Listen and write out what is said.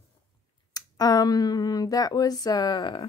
That was